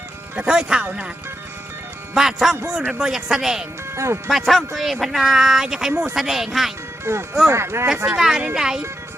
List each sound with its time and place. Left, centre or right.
0.3 s speech: centre
2.1 s speech: centre
3.9 s speech: right
4.3 s speech: centre
7.0 s speech: right
8.0 s speech: centre